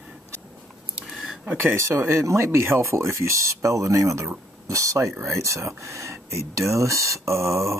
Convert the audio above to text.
Okay, so it might be helpful if you spell the name of the site, right? So, A Dose of